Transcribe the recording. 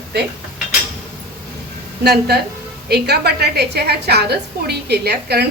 ते नंतर एका बटाट्याच्या ह्या चारच फोडी केल्यात, कारण.